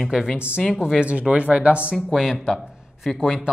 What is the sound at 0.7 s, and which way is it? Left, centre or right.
Speech, centre.